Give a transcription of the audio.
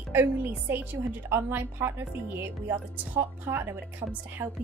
The only Sage 200 online partner of the year, we are the top partner when it comes to helping